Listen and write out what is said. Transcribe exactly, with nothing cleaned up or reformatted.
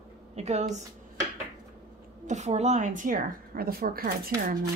It goes the four lines here, or the four cards here. I'm